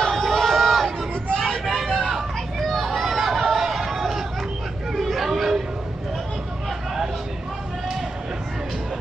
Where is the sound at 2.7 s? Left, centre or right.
Centre.